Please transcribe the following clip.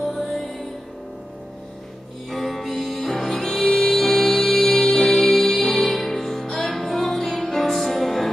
You'll be here. I'm holding you so.